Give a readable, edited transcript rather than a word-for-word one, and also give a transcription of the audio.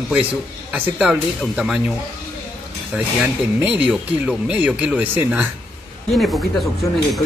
Un precio aceptable, a un tamaño bastante gigante, medio kilo de cena. Tiene poquitas opciones de